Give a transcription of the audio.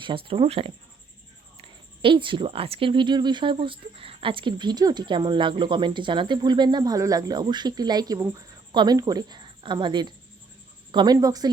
শাস্ত্র অনুসারে। এই ছিল আজকের ভিডিওর বিষয়বস্তু। আজকের ভিডিওটি কেমন লাগলো কমেন্টে জানাতে ভুলবেন না। ভালো লাগলে অবশ্যই একটি লাইক এবং কমেন্ট করে আমাদের কমেন্ট বক্সে।